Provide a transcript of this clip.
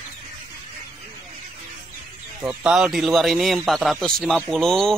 Total di luar ini 450.